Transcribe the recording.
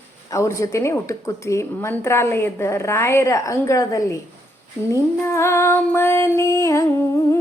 ಅವ್ರ ಜೊತೆನೇ ಊಟಕ್ಕೆ ಕೂತ್ವಿ. ಮಂತ್ರಾಲಯದ ರಾಯರ ಅಂಗಳದಲ್ಲಿ, ನಿನ್ನ ಮನೆ.